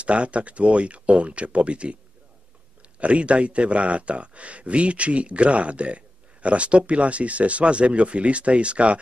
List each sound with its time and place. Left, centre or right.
0.0 s speech: right
3.0 s speech: right